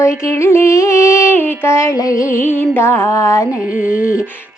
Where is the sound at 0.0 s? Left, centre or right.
Left.